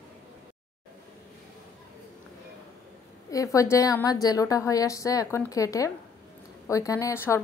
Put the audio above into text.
এই পর্যায়ে আমার জেলোটা হয়ে আসছে। এখন কেটে ওইখানে।